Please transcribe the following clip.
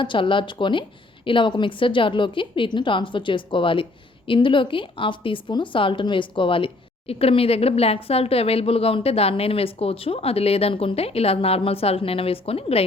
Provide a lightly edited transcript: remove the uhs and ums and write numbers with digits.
చల్లార్చుకొని ఇలా ఒక మిక్సర్ జార్లోకి వీటిని ట్రాన్స్ఫర్ చేసుకోవాలి. ఇందులోకి half tea spoon సాల్ట్ని వేసుకోవాలి. ఇక్కడ మీ దగ్గర బ్లాక్ సాల్ట్ అవైలబుల్గా ఉంటే దాన్నైనా వేసుకోవచ్చు. అది లేదనుకుంటే ఇలా నార్మల్ సాల్ట్నైనా వేసుకొని గ్రైండ్.